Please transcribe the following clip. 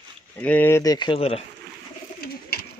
ایہہ دیکھیو ذرا۔